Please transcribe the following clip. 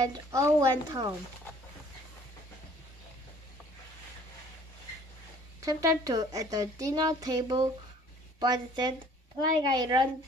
And all went home. Chapter 2. At the dinner table, Bud said, "Fly Guy, run.